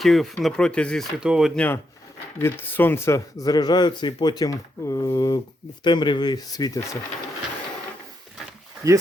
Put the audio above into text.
Які на протязі світлового дня від сонця заряджаються і потім в темряві світяться. Є.